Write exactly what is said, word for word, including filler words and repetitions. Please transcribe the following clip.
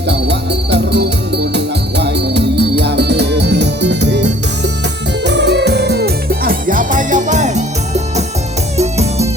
เจ้าว่าตะรุ่งบนหลังควายในยามเย็น อ่ะอย่าไปอย่าไป